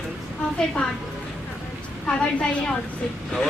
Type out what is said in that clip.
Of a part covered by a object.